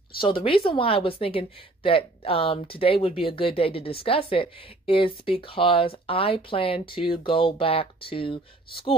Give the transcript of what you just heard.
So the reason why I was thinking that today would be a good day to discuss it is because I plan to go back to school.